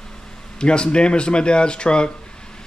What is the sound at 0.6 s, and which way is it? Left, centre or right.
Speech, left.